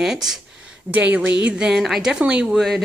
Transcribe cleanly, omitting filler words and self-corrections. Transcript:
It daily, then I definitely would.